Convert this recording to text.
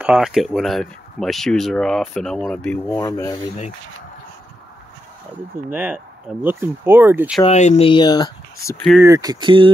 pocket when my shoes are off and I want to be warm and everything. Other than that, I'm looking forward to trying the Superior Cocoon.